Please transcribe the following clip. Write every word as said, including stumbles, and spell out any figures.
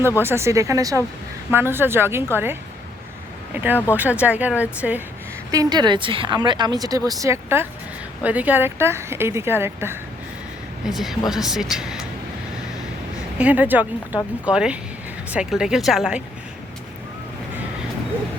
বসার সিট, এখানে সব মানুষরা জগিং করে। এটা বসার জায়গা রয়েছে, তিনটে রয়েছে। আমরা আমি যেটা বসছি একটা, ওইদিকে আর একটা, এইদিকে আর একটা। এই যে বসার সিট, এখানটা জগিং টগিং করে, সাইকেল টাইকেল চালায়।